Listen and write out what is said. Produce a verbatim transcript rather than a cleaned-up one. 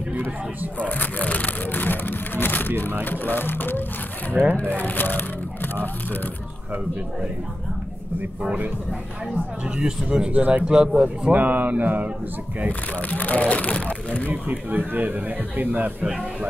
Beautiful spot, yeah. They, um, it used to be a nightclub. Yeah. They um, after COVID, they they bought it. Did you used to go to the nightclub uh, before? No, no, it was a gay club. Oh, okay. But I knew people who did, and it had been there for like.